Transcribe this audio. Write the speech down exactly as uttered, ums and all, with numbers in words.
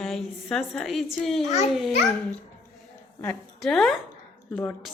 আইসা সাইজের একটা বট।